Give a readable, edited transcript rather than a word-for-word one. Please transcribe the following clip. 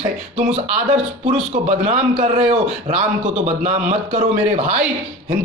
है, तुम उस आदर्श पुरुष को बदनाम कर रहे हो। राम को तो बदनाम मत करो मेरे भाई। हिंदू।